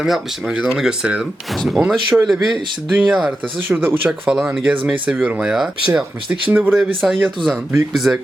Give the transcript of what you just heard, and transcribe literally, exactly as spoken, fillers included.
Yapmıştım önceden, onu gösterelim. Şimdi ona şöyle bir işte dünya haritası, şurada uçak falan, hani gezmeyi seviyorum ayağa. Bir şey yapmıştık. Şimdi buraya bir sen yat uzan. Büyük bir zevk.